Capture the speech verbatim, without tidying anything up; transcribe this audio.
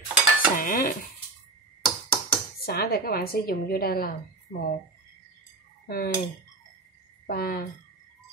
Sả. Sả thì các bạn sẽ dùng vô đây là một, hai, ba.